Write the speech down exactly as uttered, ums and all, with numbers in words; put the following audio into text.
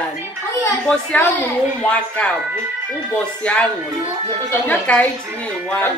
Anyị mbọsị amụrụ ụmụaka bụ ụbọchị aṅụrị ya ka anyị ji na-enwe aṅụrị.